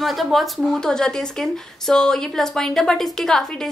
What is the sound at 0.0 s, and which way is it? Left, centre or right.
A woman's voice, centre.